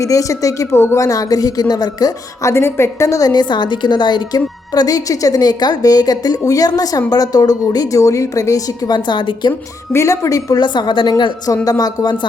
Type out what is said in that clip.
വിദേശത്തേക്ക് പോകുവാൻ ആഗ്രഹിക്കുന്നവർക്ക് അതിന് പെട്ടെന്ന് തന്നെ സാധിക്കുന്നതായിരിക്കും. പ്രതീക്ഷിച്ചതിനേക്കാൾ വേഗത്തിൽ ഉയർന്ന ശമ്പളത്തോടുകൂടി ജോലിയിൽ പ്രവേശിക്കുവാൻ സാധിക്കും. വിലപിടിപ്പുള്ള സാധനങ്ങൾ സ്വന്തമാക്കുവാൻ.